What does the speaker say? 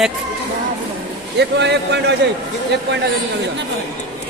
एक पॉइंट आ जाए, एक पॉइंट आ जाए।